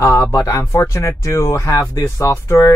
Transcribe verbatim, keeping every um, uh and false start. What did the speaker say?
Uh, but I'm fortunate to have this software.